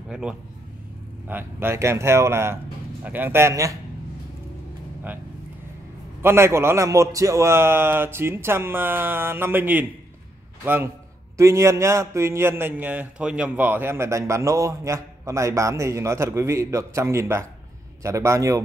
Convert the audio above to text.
Hết luôn. Đấy, đây kèm theo là cái anten nhé. Đấy. Con này của nó là 1.950.000. Vâng, tuy nhiên nhá, tuy nhiên mình thôi nhầm vỏ thì em phải đành bán nỗ nhá. Con này bán thì nói thật quý vị được 100.000 bạc, chả được bao nhiêu.